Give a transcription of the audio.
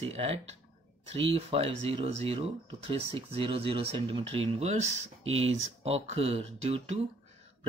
At 3500 to 3600 centimeter inverse is occur due to.